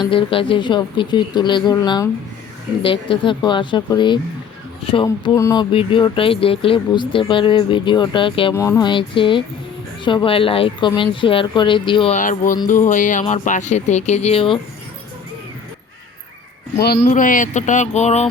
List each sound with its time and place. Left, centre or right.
0.0 s speech: left
16.7 s speech: left